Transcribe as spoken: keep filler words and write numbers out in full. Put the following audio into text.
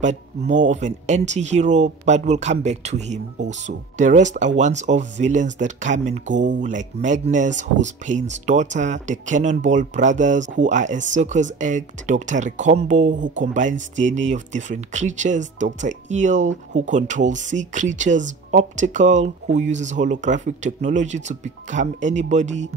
but more of an anti-hero, but we'll come back to him also. The rest are once-off villains that come and go, like Magnus, who's Payne's daughter, the Cannonball Brothers, who are a circus act, Doctor Recombo, who combines D N A of different creatures, Doctor Eel, who controls sea creatures, Optical, who uses holographic technology to become anybody,